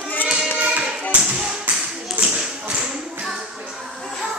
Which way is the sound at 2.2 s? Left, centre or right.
Right.